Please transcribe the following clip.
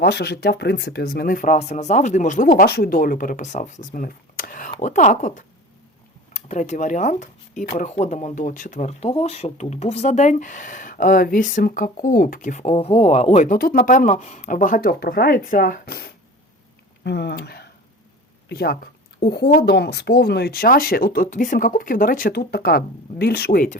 Ваше життя, в принципі, змінив раз і назавжди, можливо, вашу долю переписав, змінив. Отак от. Третій варіант. І переходимо до четвертого, що тут був за день. Вісімка кубків. Ого. Ой, ну тут, напевно, в багатьох програється. Як? Уходом з повної чаші. От вісімка кубків, до речі, тут така більш уетів.